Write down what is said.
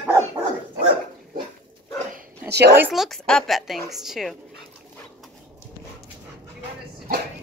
And she always looks up at things too.